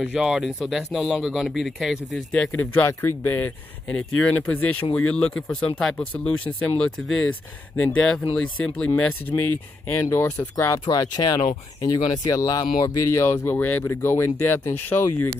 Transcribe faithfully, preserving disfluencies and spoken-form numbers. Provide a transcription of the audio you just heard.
Yard. And so that's no longer gonna be the case with this decorative dry creek bed. And if you're in a position where you're looking for some type of solution similar to this, then definitely simply message me and or subscribe to our channel, and you're gonna see a lot more videos where we're able to go in depth and show you.